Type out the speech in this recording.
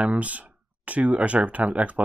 Times x plus.